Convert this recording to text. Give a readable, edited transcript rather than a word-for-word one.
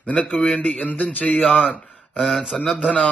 നിനക്ക് വേണ്ടി എന്തും ചെയ്യാൻ സന്നദ്ധനാ.